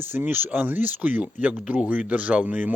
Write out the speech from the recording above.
Між англійською як другою державною.